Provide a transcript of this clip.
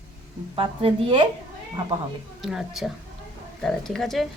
পাত্রে দিয়ে ভাপা হবে। আচ্ছা, তাহলে ঠিক আছে।